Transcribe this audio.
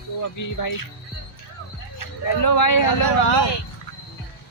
तो अभी भाई हेलो भाई, हेलो हेलो।